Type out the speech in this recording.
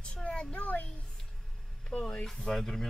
Tinha dois. Pois. Vai dormir.